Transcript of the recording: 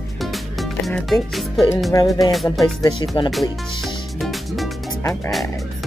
And I think she's putting rubber bands on places that she's gonna bleach. All right.